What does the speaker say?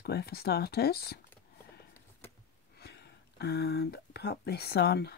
Square for starters, and pop this on.